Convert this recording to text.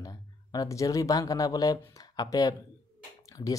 ᱚᱱᱟᱛᱮ ᱡᱟᱹᱨᱩᱨᱤ ᱵᱟᱝ ᱠᱟᱱᱟ ᱵᱚᱞᱮ ᱟᱯᱮ।